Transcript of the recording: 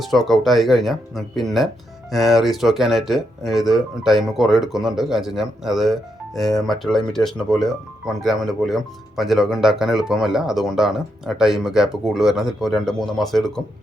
Stock out ആയി കഴിഞ്ഞാൽ നമുക്ക് പിന്നെ റീസ്റ്റോക്ക് ചെയ്യാനായിട്ട് ഇത് ടൈം കുറേ എടുക്കുന്നുണ്ട്. കാരണം വെച്ച് കഴിഞ്ഞാൽ അത് മറ്റുള്ള ഇമിറ്റേഷനെ പോലെ 1 ഗ്രാമിനെ പോലെയോ പഞ്ചലോഹം ഉണ്ടാക്കാൻ എളുപ്പമല്ല. അതുകൊണ്ടാണ് ടൈം ഗ്യാപ്പ് കൂടുതൽ വരുന്നത്. ചിലപ്പോൾ 2-3 മാസം എടുക്കും.